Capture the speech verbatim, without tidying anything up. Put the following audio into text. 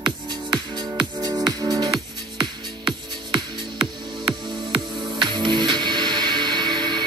(no speech)